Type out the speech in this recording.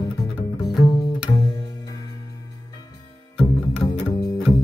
(no speech)